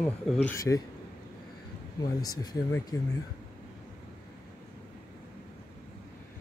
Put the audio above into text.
Ama öbür şey maalesef yemek yemiyor.